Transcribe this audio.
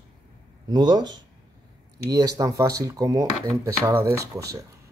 nudos y es tan fácil como empezar a descoser.